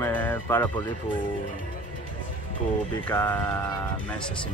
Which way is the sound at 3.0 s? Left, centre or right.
Centre.